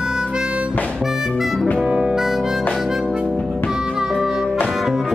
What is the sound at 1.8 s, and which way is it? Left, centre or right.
Harmonica, right.